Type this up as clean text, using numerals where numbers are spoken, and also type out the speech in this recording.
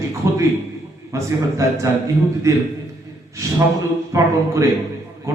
ক্ষতি মাসিহুদ দাজ্জাল ইহুদিদের সমূলে উৎপাটন করে।